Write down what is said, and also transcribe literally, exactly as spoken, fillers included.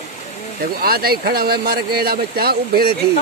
देखो आधा ही खड़ा हुआ मर गया बच्चा उभे थी।